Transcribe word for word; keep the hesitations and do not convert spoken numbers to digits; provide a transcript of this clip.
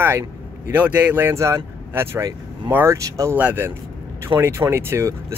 You know what day it lands on? That's right, March eleventh, twenty twenty-two, the